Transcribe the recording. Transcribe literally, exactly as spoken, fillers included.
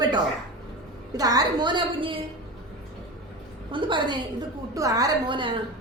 കേട്ടോ, ഇത് ആരെ മോനാ കുഞ്ഞ്? ഒന്ന് പറഞ്ഞേ, ഇത് കുട്ടു ആരെ മോനാ?